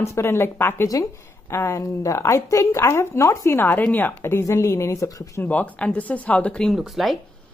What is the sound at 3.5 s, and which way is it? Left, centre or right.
Speech, left.